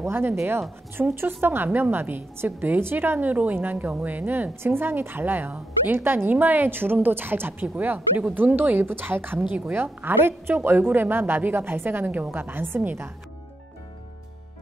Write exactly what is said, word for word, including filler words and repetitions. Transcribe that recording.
하는데요. 중추성 안면마비, 즉 뇌질환으로 인한 경우에는 증상이 달라요. 일단 이마에 주름도 잘 잡히고요. 그리고 눈도 일부 잘 감기고요. 아래쪽 얼굴에만 마비가 발생하는 경우가 많습니다.